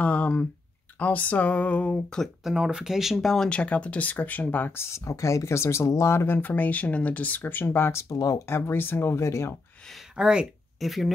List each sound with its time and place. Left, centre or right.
0.0 s speech: centre
0.9 s a sound: centre
2.4 s speech: centre
3.4 s speech: centre
4.8 s speech: left
8.1 s speech: left
8.5 s speech: left
10.1 s speech: centre
10.8 s speech: centre